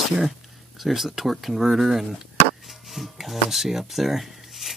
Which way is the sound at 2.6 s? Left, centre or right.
Centre.